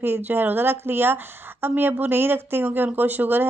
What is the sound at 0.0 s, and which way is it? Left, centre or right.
Speech, right.